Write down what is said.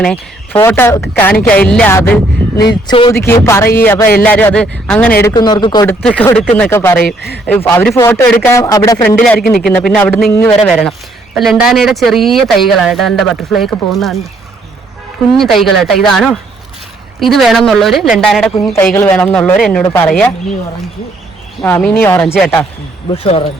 Photo കാണിക്കാൻ ഇല്ല, അത് നീ ചോദിക്കുക പറയുക. അപ്പൊ എല്ലാരും അത് അങ്ങനെ എടുക്കുന്നവർക്ക് കൊടുക്കുന്നൊക്കെ പറയും. അവര് ഫോട്ടോ എടുക്കാൻ അവിടെ ഫ്രണ്ടിലായിരിക്കും നിൽക്കുന്നത്, പിന്നെ അവിടുന്ന് ഇങ്ങ് വരെ വരണം. അപ്പൊ ലണ്ടാനയുടെ ചെറിയ തൈകളാണ് കേട്ടോ. നല്ല ബട്ടർഫ്ലൈ ഒക്കെ പോകുന്നുണ്ട്, കുഞ്ഞു തൈകൾ കേട്ടോ. ഇതാണോ ഇത് വേണം എന്നുള്ളവര്, ലണ്ടാനയുടെ കുഞ്ഞു തൈകൾ വേണം എന്നുള്ളവര് എന്നോട് പറയുക. ആ മിനി ഓറഞ്ച് കേട്ടാ. Bush orange.